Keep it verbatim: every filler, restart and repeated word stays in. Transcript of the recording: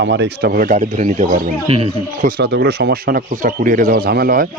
আমার এক্সট্রা ভাবে গাড়ি ধরে নিতে পারবেন। হুম হুম হুম। খুচরা তো ওগুলো সমস্যা না, খুচরা কুরিয়ারে যাওয়া ঝামেলা হয়।